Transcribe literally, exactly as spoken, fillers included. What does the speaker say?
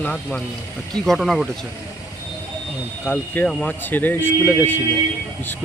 নাথ মান্না। কি ঘটনা ঘটেছে? কালকে আমার ছেলে স্কুলে গেছিলো। স্কুল।